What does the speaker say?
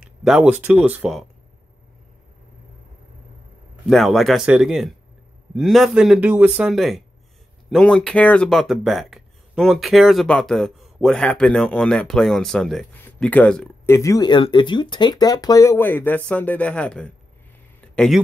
That was Tua's fault. Now, like I said again, nothing to do with Sunday. No one cares about the back. No one cares about what happened on that play on Sunday. Because if you take that play away, that Sunday that happened, and you